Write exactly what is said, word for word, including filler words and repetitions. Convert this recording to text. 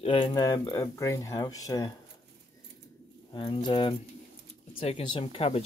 In a, a greenhouse, uh, and um, taking some cabbage.